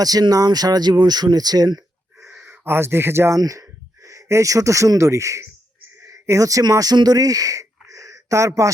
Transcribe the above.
গাছের নাম সারা জীবন শুনেছেন, আজ দেখে যান এই ছোট সুন্দরী, এ হচ্ছে মা সুন্দরী। তার পাশে।